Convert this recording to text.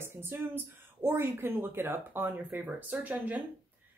Consumes, or you can look it up on your favorite search engine.